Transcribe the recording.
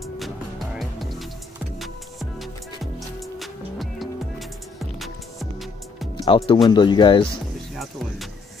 All right. Out the window, you guys. Fishing out the window.